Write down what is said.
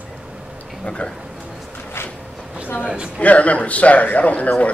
Okay. You gotta remember, it's Saturday. I don't remember what